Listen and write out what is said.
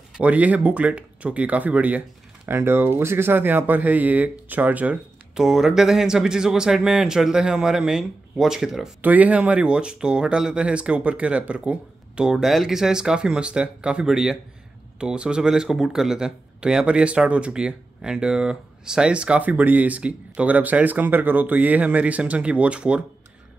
और ये है बुकलेट जो कि काफ़ी बड़ी है। एंड उसी के साथ यहाँ पर है ये एक चार्जर। तो रख देते हैं इन सभी चीज़ों को साइड में एंड चलते हैं हमारे मेन वॉच की तरफ। तो ये है हमारी वॉच। तो हटा लेते हैं इसके ऊपर के रैपर को। तो डायल की साइज़ काफ़ी मस्त है, काफ़ी बड़ी है। तो सबसे पहले इसको बूट कर लेते हैं। तो यहाँ पर ये स्टार्ट हो चुकी है एंड साइज़ काफ़ी बड़ी है इसकी। तो अगर आप साइज़ कंपेयर करो तो ये है मेरी सैमसंग की वॉच 4।